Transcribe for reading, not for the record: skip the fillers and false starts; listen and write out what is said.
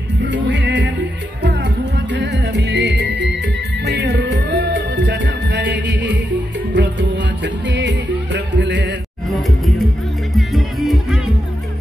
รู้เห็นว่าผัวเธอมี ไม่รู้จะทำไงดีเพราะตัวฉันนี้เริ่มทะเลท่องเที่ยว ทุกที่เที่ยว